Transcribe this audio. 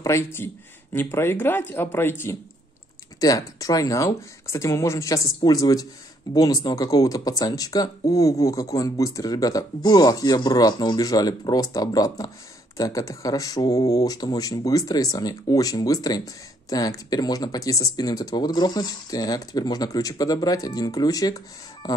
Пройти. Не проиграть, а пройти. Так, try now. Кстати, мы можем сейчас использовать бонусного какого-то пацанчика. Ого, какой он быстрый, ребята. Бах, и обратно убежали, просто обратно. Так, это хорошо, что мы очень быстрые с вами, очень быстрые. Так, теперь можно пойти со спины вот этого вот грохнуть. Так, теперь можно ключик подобрать, один ключик.